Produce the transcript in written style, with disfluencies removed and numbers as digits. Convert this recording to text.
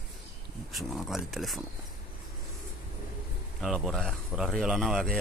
Se me va a caer el teléfono. Mírala por allá, por arriba de la nave aquella.